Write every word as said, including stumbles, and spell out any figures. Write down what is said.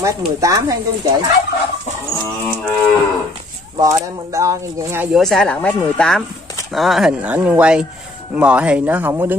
Mét mười tám ha chú anh chị. Bò đây mình đo ngay giữa xá là mét mười tám. Đó, hình ảnh như quay bò thì nó không có đứng.